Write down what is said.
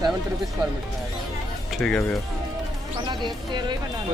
70 rupees पर metre आएगा। ठीक है भैया।